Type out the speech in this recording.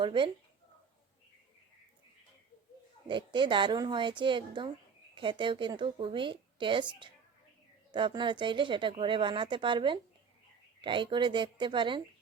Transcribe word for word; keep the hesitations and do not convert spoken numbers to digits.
করবেন। দেখতে দারুণ হয়েছে একদম, খেতেও কিন্তু খুবই টেস্ট। তো আপনারা চাইলে সেটা ঘরে বানাতে পারবেন, ট্রাই করে দেখতে পারেন।